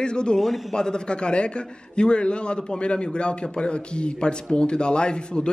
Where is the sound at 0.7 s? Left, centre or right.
Centre.